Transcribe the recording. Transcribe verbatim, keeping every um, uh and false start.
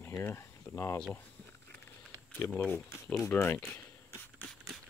Here, the nozzle. Give them a little little drink.